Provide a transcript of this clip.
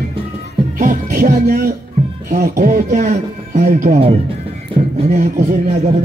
Jaqtjaña, jaquña, jallkuwaw. Jani jaqusirinaka.